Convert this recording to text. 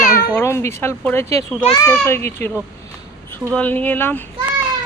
গরম বিশাল পড়েছে, সুদল শেষ হয়ে গেছিলো, সুদল নিয়ে এলাম।